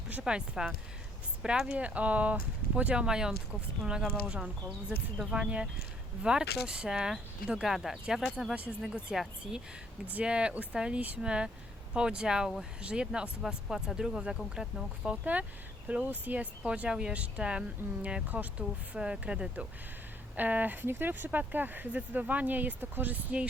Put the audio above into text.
Proszę Państwa, w sprawie o podział majątku wspólnego małżonków zdecydowanie warto się dogadać. Ja wracam właśnie z negocjacji, gdzie ustaliliśmy podział, że jedna osoba spłaca drugą za konkretną kwotę, plus jest podział jeszcze kosztów kredytu. W niektórych przypadkach zdecydowanie jest to korzystniejsze.